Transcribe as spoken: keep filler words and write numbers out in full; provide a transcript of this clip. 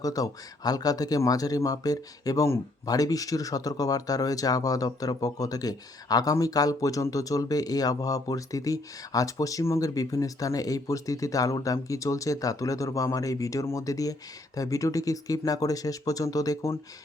কোথাও হালকা থেকে মাঝারি মাপের এবং ভারী বৃষ্টির সতর্কবার্তা রয়েছে আবহাওয়া দপ্তরের পক্ষ থেকে। আগামীকাল পর্যন্ত চলবে এই আবহাওয়া পরিস্থিতি। আজ পশ্চিমবঙ্গের বিভিন্ন স্থানে এই পরিস্থিতিতে আলুর দাম কী চলছে তা তুলে ধরবো আমার এই ভিডিওর মধ্যে দিয়ে, তাই ভিডিওটিকে স্কিপ না করে শেষ পর্যন্ত দেখুন।